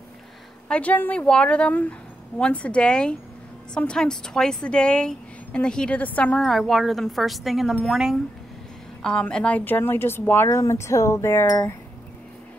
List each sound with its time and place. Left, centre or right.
0.7 s a woman's voice: centre
1.2 s a woman's voice: centre
5.9 s a woman's voice: left
6.4 s speech: centre
9.0 s a woman's voice: centre
9.7 s speech: left
10.7 s speech: left